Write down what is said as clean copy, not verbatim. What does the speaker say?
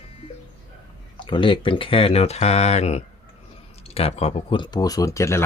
ตัวเลขเป็นแค่แนวทาง กราบขอบพระคุณปู่07หลาย